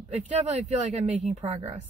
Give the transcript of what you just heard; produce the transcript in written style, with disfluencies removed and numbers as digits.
I definitely feel like I'm making progress.